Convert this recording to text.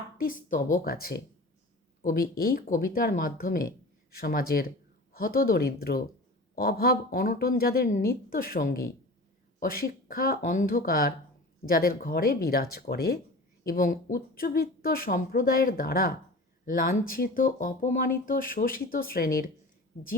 8টি স্তবক আছে। কবি এই কবিতার মাধ্যমে সমাজের হতদরিদ্র, অভাব অনটন যাদের নিত্য সঙ্গী, অশিক্ষা অন্ধকার যাদের ঘরে বিরাজ করে এবং উচ্চবিত্ত সম্প্রদায়ের দ্বারা লাঞ্ছিত, অপমানিত, শোষিত শ্রেণীর।